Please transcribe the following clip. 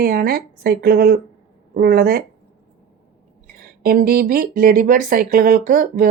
ആണ് സൈക്കിളുകൾ ഉള്ളത്. MTB ladybird സൈക്കിളുകൾക്ക്.